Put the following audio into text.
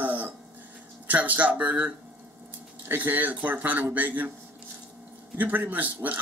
Travis Scott burger, aka the quarter pounder with bacon. You can pretty much,